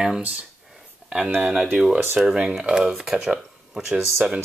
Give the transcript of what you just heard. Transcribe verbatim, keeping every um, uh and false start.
And then I do a serving of ketchup, which is seven.